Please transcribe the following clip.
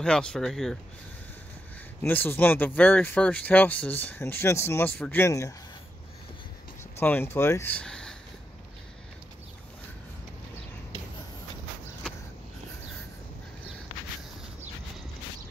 House right here. And this was one of the very first houses in Shinnston, West Virginia. It's a plumbing place.